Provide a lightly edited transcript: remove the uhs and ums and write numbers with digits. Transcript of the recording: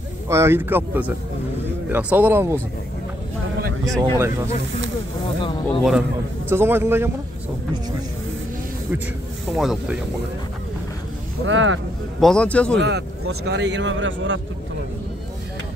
Oyoq ilib qolibdi. Ya, savdolarimiz bo'lsin. Assalomu alaykum. Bo'lib boradi. Necha so'm aytildi ekan buni? 3. 3 so'm aytilibdi ekan buni. Bozor necha so'raydi? Qo'chqori 21 so'rab turibdilar.